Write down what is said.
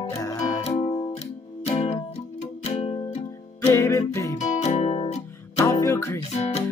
Die. Baby, baby, I feel crazy.